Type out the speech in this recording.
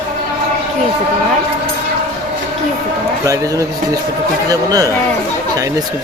কি হয়েছে তোমার? কি হয়েছে তোমার? ফ্লাইটের জন্য কিছু জিনিসপত্র কিনতে যাবো না? হ্যাঁ। চাইনিজ।